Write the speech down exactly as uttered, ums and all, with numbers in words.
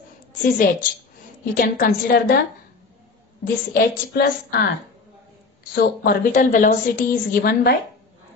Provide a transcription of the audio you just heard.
This is h. You can consider the this h plus r. So orbital velocity is given by.